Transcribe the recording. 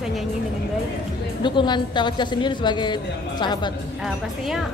Nyanyi dengan baik. Dukungan Tarocha sendiri sebagai sahabat? Pastinya.